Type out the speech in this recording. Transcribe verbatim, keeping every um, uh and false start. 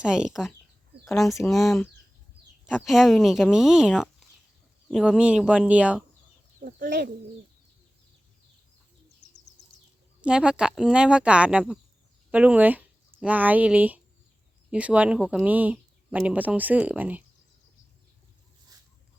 ใส่อีกก่อน กำลังสิงาม ผักแพรวอยู่นี่ก็มีเนาะ อยู่ว่ามีอยู่บอนเดียว แล้วก็เล่น ในผักกาดในผักกาดนะ ปะลุงเอ้ยหลายอีหลี อยู่สวนเขาก็มีบัดนี้บ่ต้องซื้อบัดนี้